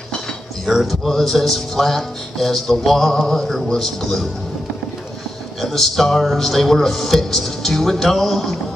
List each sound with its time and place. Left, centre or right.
0.7 s speech: centre
5.6 s speech: centre